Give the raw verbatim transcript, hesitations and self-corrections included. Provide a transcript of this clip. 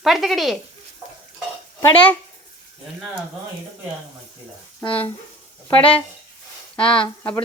படுத்துக்கடி, பட. என்ன ஆகும்? இடுப்பு இறங்க கீழே. ஆ, பட. ஆ, அப்படி.